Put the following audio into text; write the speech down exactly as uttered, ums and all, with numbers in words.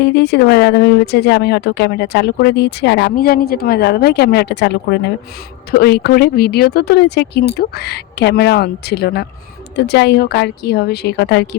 দিয়ে দিয়েছি। তোমার দাদাভাই ভেবেছে যে আমি হয়তো ক্যামেরা চালু করে দিয়েছি, আর আমি জানি যে তোমার দাদাভাই ক্যামেরাটা চালু করে নেবে। তো এই করে ভিডিও তো তুলেছে, কিন্তু ক্যামেরা অন ছিল না। তো যাই হোক, আর কি হবে সেই কথা আর কি।